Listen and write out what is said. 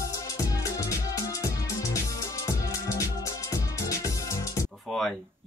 Before I